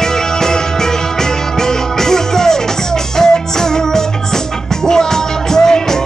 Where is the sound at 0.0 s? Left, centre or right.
Centre.